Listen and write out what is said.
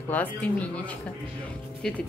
Глаз Пиминечка. Ты.